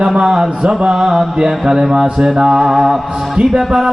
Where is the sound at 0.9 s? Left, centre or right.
Centre.